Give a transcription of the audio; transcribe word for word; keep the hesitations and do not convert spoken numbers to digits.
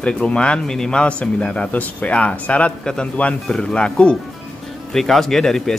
Listrik rumahan minimal sembilan ratus V A. Syarat ketentuan berlaku. Free kaos nggih dari B S.